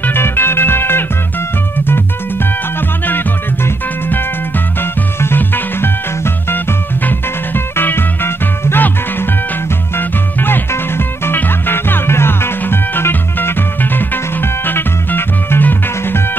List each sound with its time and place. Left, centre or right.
0.0 s music: left
3.1 s music: left